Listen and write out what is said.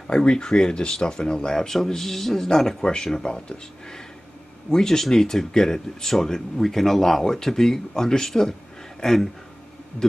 I recreated this stuff in a lab, so this is not a question about this. We just need to get it so that we can allow it to be understood. And the